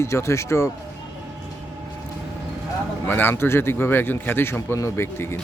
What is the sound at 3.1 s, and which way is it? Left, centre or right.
Speech, left.